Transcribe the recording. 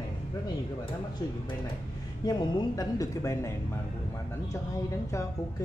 Rất là nhiều các bạn thắc mắc sử dụng band này, nhưng mà muốn đánh được cái band này mà đánh cho hay, đánh cho ok.